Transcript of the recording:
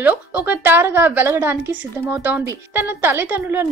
ఒక తారగా వెలగడానికి సిద్ధమవుతోంది. తన తల్లిదండ్రుల